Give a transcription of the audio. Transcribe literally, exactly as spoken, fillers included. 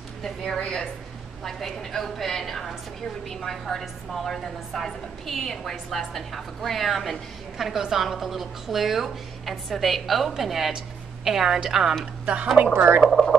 The various, like they can open, um, so here would be my heart is smaller than the size of a pea and weighs less than half a gram, and kind of goes on with a little clue. And so they open it, and um, the hummingbird.